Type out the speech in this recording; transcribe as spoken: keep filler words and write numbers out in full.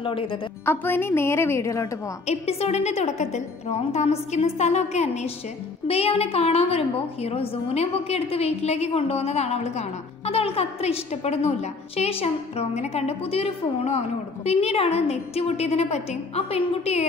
ചെയ്തത്. അപ്പോൾ ഇനി നേരെ വീഡിയോയിലോട്ട് പോവാം. എപ്പിസോഡിന്റെ തുടക്കത്തിൽ റോങ് താമസിക്കുന്ന സ്ഥലമൊക്കെ അന്വേഷിച്ച് ബേ അവനെ കാണാൻ വരുമ്പോ ഹീറോ സൂനെ പൊക്കി എടുത്ത് വീട്ടിലേക്ക് കൊണ്ടുപോകുന്നതാണ് അവൾ കാണാം. അത് അവൾക്ക് അത്ര ഇഷ്ടപ്പെടുന്നുമില്ല. ശേഷം റോങ്ങിനെ കണ്ട് പുതിയൊരു ഫോണും അവന് കൊടുക്കും. പിന്നീടാണ് നെറ്റ് പൊട്ടിയതിനെ പറ്റിയും ആ പെൺകുട്ടി.